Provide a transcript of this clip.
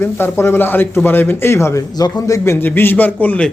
তারপরে বেলা আরেকটু বাড়াইবেন। এইভাবে যখন দেখবেন যে 20 বার করলে।